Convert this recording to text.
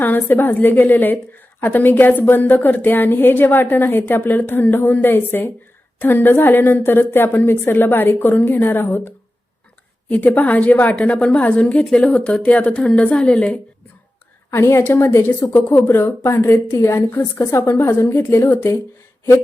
छान असे भाजले गेलेले आहेत. आता मी गॅस बंद करते आणि हे जे वाटण आहे ते आपल्याला थंड होऊन द्यायचं आहे. थंड झाल्यानंतरच ते आपण मिक्सरला बारीक करून घेणार आहोत. इथे पहा, जे वाटण आपण भाजून घेतलेलं होतं ते आता थंड झालेलं आहे आणि याच्यामध्ये जे सुकं खोबरं, पांढरे तीळ आणि खसखस आपण भाजून घेतलेले होते हे.